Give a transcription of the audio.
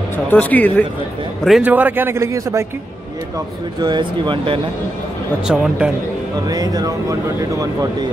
अच्छा, तो इसकी रेंज वगैरह क्या निकलेगी इस बाइक की? ये टॉप स्पीड जो है इसकी 110 है। अच्छा, 110। और range around 120 to 140 है।